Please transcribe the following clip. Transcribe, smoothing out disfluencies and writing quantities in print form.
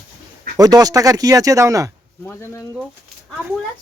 ওই 10 টাকার কি আছে দাও না। মাজা ম্যাঙ্গো। আমুল।